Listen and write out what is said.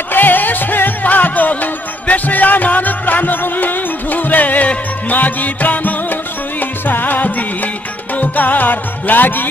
সে পাগল বেশে আমার প্রাণ বন্ধুরে, মাগি প্রাণ সুই সাজি বোকার লাগি।